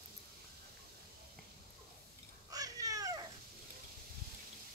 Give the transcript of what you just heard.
(no speech)